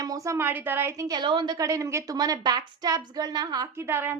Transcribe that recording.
ಮೋಸ ಮಾಡಿದ್ದಾರೆ. I think ಎಲ್ಲೋ ಒಂದು ಕಡೆ ನಿಮ್ಗೆ ತುಂಬಾನೇ ಬ್ಯಾಕ್ ಸ್ಟ್ಯಾಬ್ಸ್ ಗಳನ್ನ ಹಾಕಿದ್ದಾರೆ.